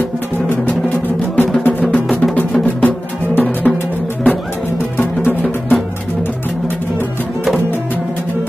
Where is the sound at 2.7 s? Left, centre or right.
Left.